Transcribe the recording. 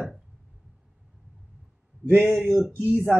Where your keys are.